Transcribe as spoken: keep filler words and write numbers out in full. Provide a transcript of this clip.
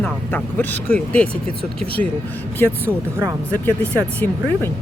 Так, вершки десять відсотків жиру, п'ятсот грам за п'ятдесят сім гривень.